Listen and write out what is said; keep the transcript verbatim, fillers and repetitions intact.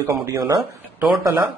முடியும்னா டோட்டலா.